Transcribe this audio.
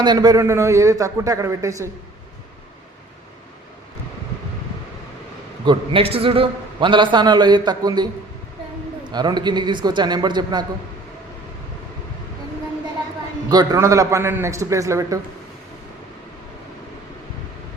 82ను ఏది తక్కువ ఉంటే అక్కడ పెట్టేసేయి. గుడ్. నెక్స్ట్ చూడు, వందల స్థానాల్లో ఏది తక్కువ ఉంది? రెండు కిందికి తీసుకొచ్చి ఆ నెంబర్ చెప్పు నాకు. గుడ్. 212 నెక్స్ట్ ప్లేస్లో పెట్టు.